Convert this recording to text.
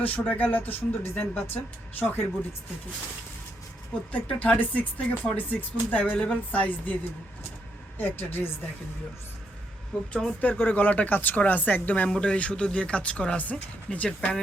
150 টাকা এত সুন্দর ডিজাইন পাচ্ছেন শখের বুটিক্স থেকে। প্রত্যেকটা 36 থেকে 46 পর্যন্ত অ্যাভেলেবেল সাইজ দিয়ে দেবো। একটা ড্রেস দেখেন ভিউয়ার্স, খুব চমৎকার করে গলাটা কাজ করা আছে, একদম এমব্রয়ডারি সুতো দিয়ে কাজ করা আছে। নিচের প্যানেল।